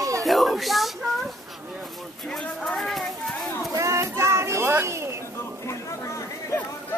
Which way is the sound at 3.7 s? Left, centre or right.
Right.